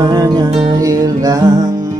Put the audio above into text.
Hilang.